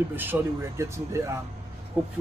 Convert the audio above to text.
But surely we are getting there, and hopefully.